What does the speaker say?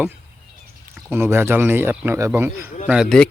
কোনো ভেজাল নেই আপনার, এবং আপনারা।